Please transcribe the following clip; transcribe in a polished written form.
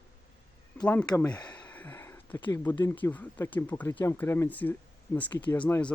Планками таких будинків, таким покриттям в Кременці, наскільки я знаю,